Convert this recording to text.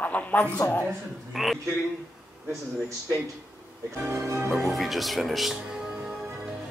These are definitely. You kidding? This is an extinct. My movie just finished.